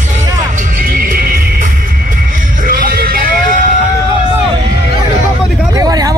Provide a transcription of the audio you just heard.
एक बार यहाँ।